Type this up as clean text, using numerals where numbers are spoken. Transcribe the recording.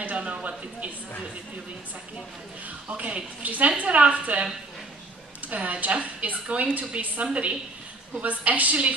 I don't know what it is. It will be exactly. Okay, the presenter after Jeff is going to be somebody who was actually